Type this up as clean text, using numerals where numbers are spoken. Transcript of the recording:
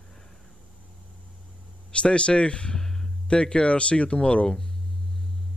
Stay safe, take care, see you tomorrow.